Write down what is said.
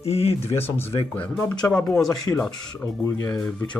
I dwie są zwykłe. No trzeba było zasilacz ogólnie wyciągnąć.